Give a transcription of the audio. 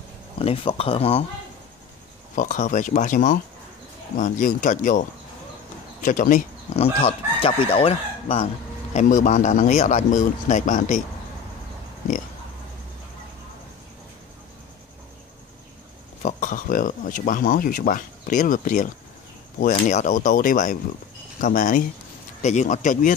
នេះ focus មក focus វាច្បាស់ជាងមកបាទយើងចុចយកចុចចំនេះនឹងថតចាប់វីដេអូណាបាទហើយមើលបានតែហ្នឹងនេះអត់អាចមើលភ្នែកបានទេនេះ focus វាច្បាស់មកយូរច្បាស់ព្រាលវាព្រាលព្រោះអានេះអត់អូតូទេបាទកាមេរ៉ានេះតែយើងអត់ចុចវា។